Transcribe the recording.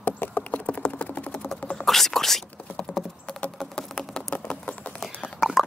Go to sleep, go to sleep.